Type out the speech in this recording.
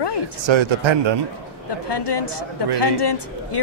Right. So the pendant. The pendant, the pendant. Here.